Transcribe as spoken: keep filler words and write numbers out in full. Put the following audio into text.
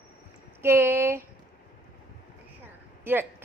K.